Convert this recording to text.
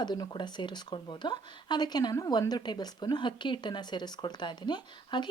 ಅದನ್ನು ಕೂಡ ಸೇರಿಸ್ಕೊಳ್ಬೋದು. ಅದಕ್ಕೆ ನಾನು 1 ಟೇಬಲ್ ಸ್ಪೂನು ಅಕ್ಕಿ ಹಿಟ್ಟನ್ನು ಸೇರಿಸ್ಕೊಳ್ತಾ ಇದ್ದೀನಿ. ಹಾಗೆ.